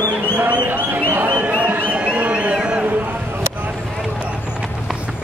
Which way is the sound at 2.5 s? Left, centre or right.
Centre.